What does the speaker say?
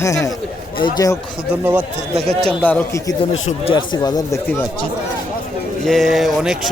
হ্যাঁ, এই যাই হোক, ধন্যবাদ। দেখাচ্ছি আমরা আরও কী কী ধরনের সবজি আসছে বাজার, দেখতে পাচ্ছি যে অনেক।